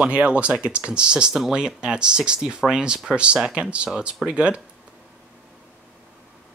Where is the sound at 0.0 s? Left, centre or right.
Right.